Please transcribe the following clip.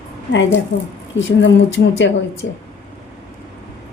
এই দেখো কি সুন্দর মুচমুচে হয়েছে।